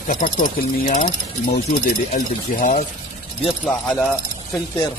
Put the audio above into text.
تفكك المياه الموجودة بقلب الجهاز بيطلع على فلتر.